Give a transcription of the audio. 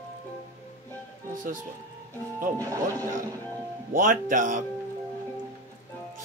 What's this one? Oh, what the? What the?